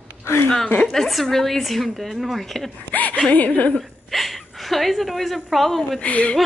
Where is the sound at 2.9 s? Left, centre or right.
Left.